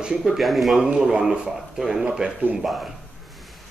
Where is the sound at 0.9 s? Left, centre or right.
Centre.